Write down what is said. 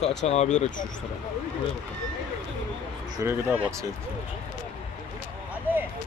Açan abiler açıyor şu tarafa. Oraya bakalım. Şuraya bir daha baksaydık.